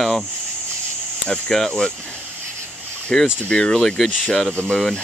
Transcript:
Now, I've got what appears to be a really good shot of the moon.